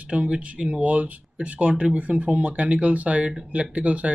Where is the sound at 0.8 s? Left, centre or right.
Right.